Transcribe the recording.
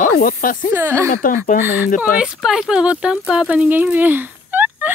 Ó, o outro passa em cima tampando ainda. O Spike falou, vou tampar pra ninguém ver.